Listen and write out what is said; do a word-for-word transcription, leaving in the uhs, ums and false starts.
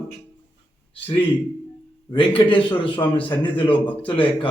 శ్రీ వెంకటేశ్వర స్వామి సన్నిధిలో భక్తుల యొక్క.